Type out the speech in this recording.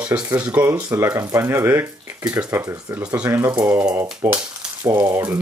Stretch Goals de la campaña de Kickstarter. Lo está enseñando por